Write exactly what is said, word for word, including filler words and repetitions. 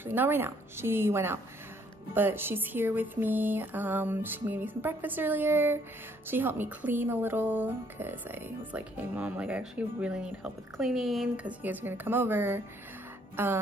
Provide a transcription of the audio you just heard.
Not right now, she went out, but she's here with me. Um, she made me some breakfast earlier. She helped me clean a little because I was like, hey mom, like I actually really need help with cleaning because you guys are gonna come over. Um,